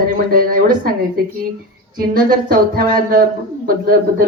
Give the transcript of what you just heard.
मंडळींना एवढंच सांगायचं की चिन्ह जर चौथ्या वेळा बदल.